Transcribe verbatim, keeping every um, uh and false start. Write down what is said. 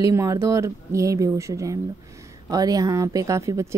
मार दो और यहीं बेहोश हो जाए हम लोग। और यहाँ पे काफ़ी बच्चे।